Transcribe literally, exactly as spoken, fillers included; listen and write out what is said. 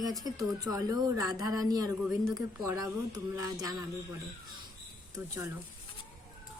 গেছে। তো চলো রাধারানী আর গোবিন্দকে পড়াবো, তোমরা জানাবে পরে। তো চলো।